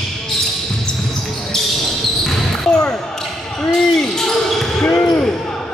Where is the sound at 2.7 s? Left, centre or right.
Centre.